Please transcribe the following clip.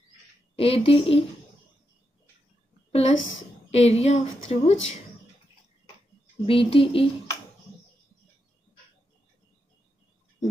ADE plus area of Tribhuj BDE।